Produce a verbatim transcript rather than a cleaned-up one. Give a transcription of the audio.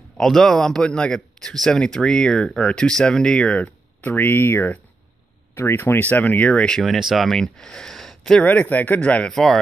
Although I'm putting like a two seventy-three or, or a two seventy or three or three twenty-seven gear ratio in it. So, I mean, theoretically, I could drive it far.